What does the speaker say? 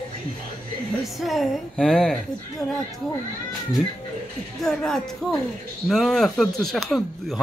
হ্যাঁ। इतना रात को? জি। इतना रात को? না, এখন।